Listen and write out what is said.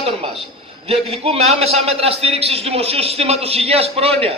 Μας. Διεκδικούμε άμεσα μέτρα στήριξης του δημοσίου συστήματος υγείας πρόνοιας.